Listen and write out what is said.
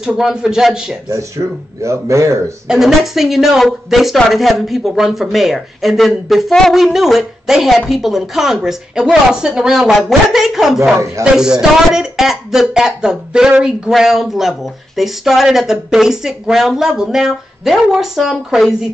To run for judgeships. That's true. Yep, mayors. And the next thing you know, they started having people run for mayor. And then before we knew it, they had people in Congress. And we're all sitting around like, where'd they come from? They started at the very ground level. They started at the basic ground level. Now, there were some crazy